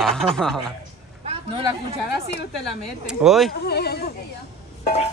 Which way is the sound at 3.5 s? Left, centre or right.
Left.